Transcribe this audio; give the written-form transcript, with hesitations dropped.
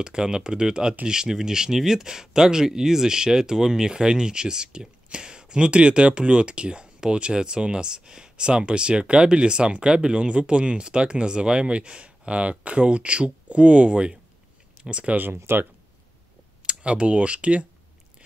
Она придает отличный внешний вид, также и защищает его механически. Внутри этой оплетки получается у нас сам по себе кабель, и сам кабель, он выполнен в так называемой каучуковой, скажем так, обложке.